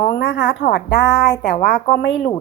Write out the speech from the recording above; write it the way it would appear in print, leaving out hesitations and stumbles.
องนะคะ ถอดได้แต่ว่าก็ไม่หลุด